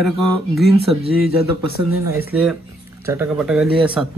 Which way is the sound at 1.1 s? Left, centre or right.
Left.